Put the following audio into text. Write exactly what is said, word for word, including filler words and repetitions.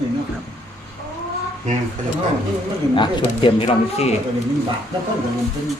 นี่เนาะ อืมเขาจะขาย อ่ะชุดเตรียมพี่น้องที่ ก็เล่นเป็นบาทแล้วก็เล่นเป็น